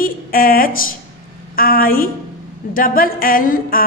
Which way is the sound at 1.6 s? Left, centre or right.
Left.